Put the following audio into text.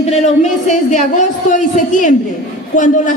Entre los meses de agosto y septiembre, cuando la